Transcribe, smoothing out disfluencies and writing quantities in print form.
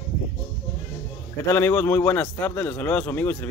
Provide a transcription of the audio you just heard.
¿Qué tal, amigos? Muy buenas tardes. Les saluda su amigo y servidor.